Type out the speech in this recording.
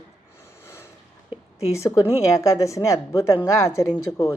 తీసుకుని ఏకాదశిని అద్భుతంగా ఆచరించుకోవచ్చు.